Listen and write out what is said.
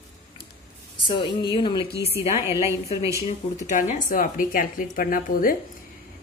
So இங்கேயும் நம்மளுக்கு easy தான், எல்லா இன்ஃபர்மேஷனும் கொடுத்துட்டாங்க. ஸோ அப்படியே கால்குலேட் பண்ணால் போது.